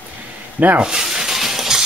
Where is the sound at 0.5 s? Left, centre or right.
Right.